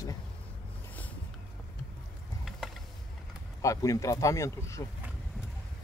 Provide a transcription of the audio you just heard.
Hai, punem tratamentul și.